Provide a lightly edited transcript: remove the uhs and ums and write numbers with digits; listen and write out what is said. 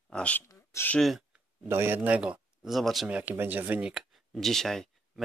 Aż 3-1. Zobaczymy, jaki będzie wynik dzisiaj.